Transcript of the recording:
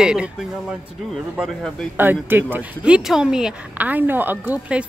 Little thing I like to do. Everybody have their thing that they like to do. He told me, I know a good place.